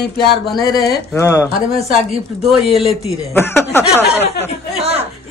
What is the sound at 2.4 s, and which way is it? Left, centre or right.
A man's voice, centre.